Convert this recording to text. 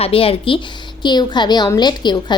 খাবে আর কি, কেউ খাবে অমলেট, কেউ খাবে।